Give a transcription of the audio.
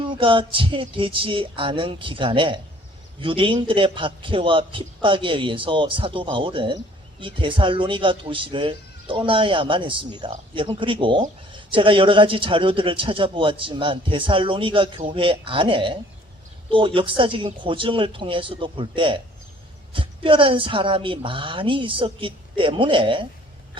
주가 채 되지 않은 기간에 유대인들의 박해와 핍박에 의해서 사도 바울은 이 데살로니가 도시를 떠나야만 했습니다. 여러분, 그리고 제가 여러 가지 자료들을 찾아보았지만 데살로니가 교회 안에 또 역사적인 고증을 통해서도 볼 때 특별한 사람이 많이 있었기 때문에.